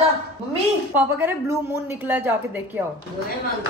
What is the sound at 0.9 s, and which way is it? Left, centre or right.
A woman's voice, centre.